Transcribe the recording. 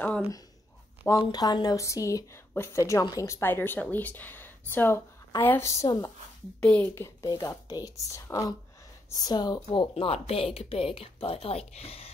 Long time no see with the jumping spiders at least. So I have some big, big updates. Well, not big, big, but like,